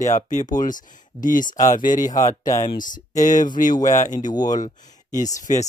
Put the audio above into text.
Their peoples. These are very hard times everywhere in the world is facing.